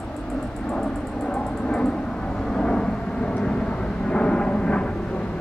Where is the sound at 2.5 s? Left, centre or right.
Centre.